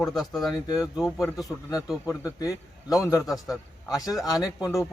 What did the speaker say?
फोडत असतात आणि ते जोपर्यंत सुटत नाही तोपर्यंत ते लावून धरत असतात. असेच अनेक पंढरपूर.